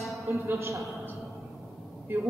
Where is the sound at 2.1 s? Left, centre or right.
Right.